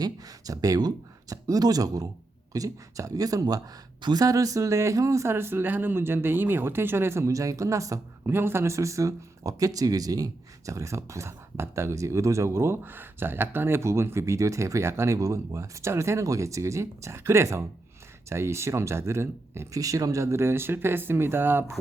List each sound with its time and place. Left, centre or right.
0.0 s speech: right
8.3 s speech: right